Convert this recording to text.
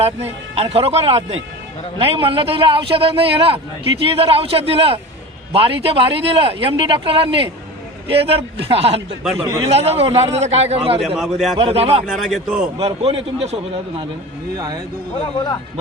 राहत नाही आणि खरोखर राहत नाही. नाही म्हणलं तर तिला औषधच नाही आहे ना. किती जर औषध दिलं, भारीचे भारी दिलं MD डॉक्टरांनी, ते जर इलाजच होणार नाही तर काय करणार? मागू द्या, मागू द्या. कमी बरं झाला. मागणारा घेतो. बरं, कोण आहे तुमच्या सोबत अजून आले? मी आहे दोघं.